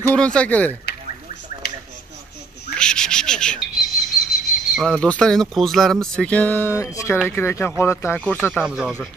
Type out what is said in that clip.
Ko'rinsa kerak. Mana do'stlar, endi qo'zilarimiz sekin ichkariga kirayotgan holatlarni ko'rsatamiz hozir.